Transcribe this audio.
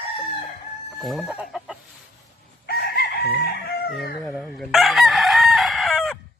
Oh. Oh, ayan mo yan, oh. Ang ganda niya, oh.